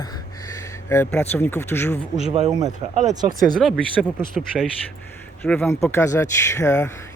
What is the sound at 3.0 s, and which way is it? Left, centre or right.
Speech, right.